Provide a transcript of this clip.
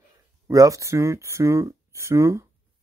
We have 2, 2, 2.